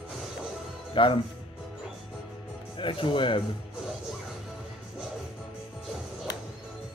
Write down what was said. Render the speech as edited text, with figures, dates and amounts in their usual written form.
Got him. Electroweb.